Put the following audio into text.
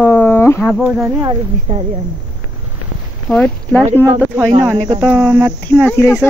थाहा पाउँछ नि अलिक बिस्तारै। अनि हट, लास्टमा त छैन भनेको त माथि माथि रहेछ।